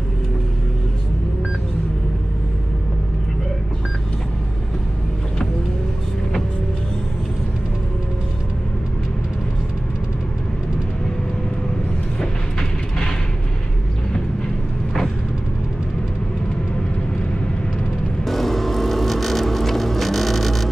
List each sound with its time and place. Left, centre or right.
12.2 s vehicle: centre
18.2 s vehicle: centre